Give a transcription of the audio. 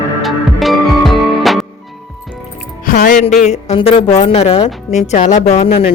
Hi అండి, అందరూ బాగున్నారా? నేను చాలా బాగున్నానండి.